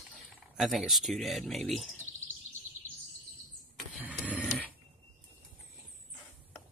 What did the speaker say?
I think it's too dead, maybe.